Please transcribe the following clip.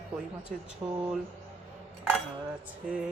কই মাছের ঝোল, আর আছে।